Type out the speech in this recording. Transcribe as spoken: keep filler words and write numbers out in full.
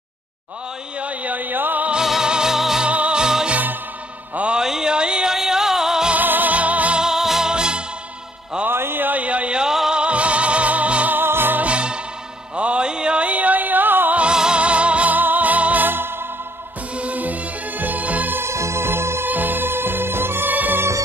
Ay, ay, ay, ay. Ay, ay, ay, ay. Ay, ay, ay, ay. Ay, ay, ay, ay.